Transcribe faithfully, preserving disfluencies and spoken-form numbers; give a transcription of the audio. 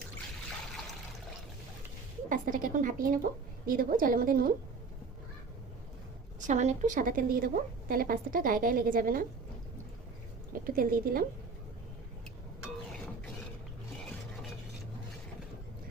পাস্তাটাকে এখন ভাপিয়ে নেবো। দিয়ে দেবো জলের মধ্যে নুন, সামান্য একটু সাদা তেল দিয়ে দেবো, তাহলে পাস্তাটা গায়ে গায়ে লেগে যাবে না। একটু তেল দিয়ে দিলাম।